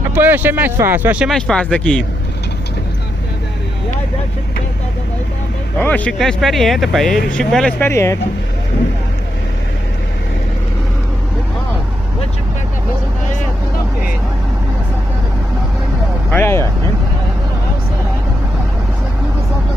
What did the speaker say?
Pô, eu achei mais fácil daqui. Ô, Chico tá experiente, pai. Chico Belo é experiente. Olha aí, ó.